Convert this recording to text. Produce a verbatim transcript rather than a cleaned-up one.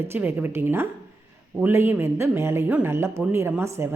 வச்சு வேக விட்டிங்கன்னா உள்ளேயும் வெந்து மேலேயும் நல்லா பொன்னிறமாக செவ.